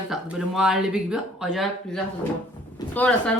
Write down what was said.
Tatlı böyle muhallebi gibi acayip güzel tadı var. Sonra sarı.